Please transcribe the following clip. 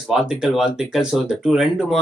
வாழ்த்துக்கள், வாழ்த்துக்கள். ஸோ இந்த 2